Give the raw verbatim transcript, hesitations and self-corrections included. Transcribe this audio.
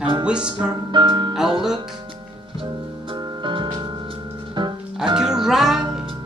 And whisper and look. I could write.